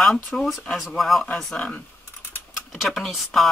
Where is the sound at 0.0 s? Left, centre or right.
Centre.